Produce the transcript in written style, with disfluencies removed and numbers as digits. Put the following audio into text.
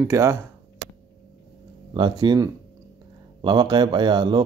Ah, laakiin laba qayb ayaa loo.